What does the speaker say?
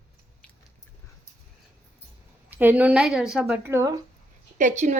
ఎన్ని ఉన్నాయి తెలుసా బట్టలు తెచ్చిన.